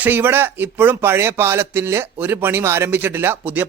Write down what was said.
പക്ഷെ ഇവിടെ ഇപ്പോഴും പഴയ പാലത്തിൽ ഒരു പണിയും ആരംഭിച്ചിട്ടില്ല. പുതിയ